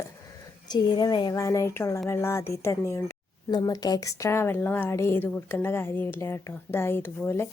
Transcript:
ചീര വേവാനായിട്ടുള്ള വെള്ളം അതിൽ തന്നെയുണ്ട്. നമുക്ക് എക്സ്ട്രാ വെള്ളം ആഡ് ചെയ്ത് കൊടുക്കേണ്ട കാര്യമില്ല കേട്ടോ. ഇതാ ഇതുപോലെ.